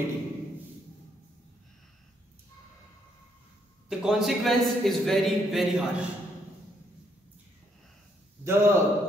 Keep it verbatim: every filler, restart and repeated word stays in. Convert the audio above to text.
The consequence is very, very harsh. The